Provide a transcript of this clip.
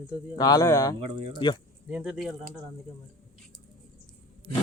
కాలేదా? దేంతో తీయాలంటారు అందుకే మరి.